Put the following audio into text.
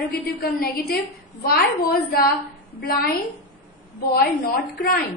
Interrogative come negative. Why was the blind boy not crying?